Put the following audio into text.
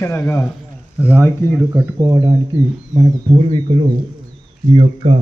రక్షణగా రాఖీలు కట్టుకోవడానికి మనకు పూర్వీకులు ఈ యొక్క.